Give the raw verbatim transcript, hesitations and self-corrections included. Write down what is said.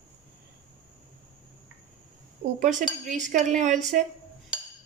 ऊपर से भी ग्रीस कर लें ऑयल से।